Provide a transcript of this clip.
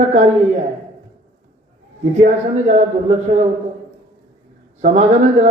कार्य हे आहे. इतिहासाने ज्याला दुर्लक्ष होतं, समाजाने ज्याला.